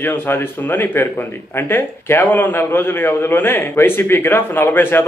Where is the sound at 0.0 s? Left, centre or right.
Left.